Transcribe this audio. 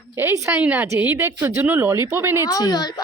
এই সাইনাজ, এই দেখ তোর জন্য ললিপপ এনেছি।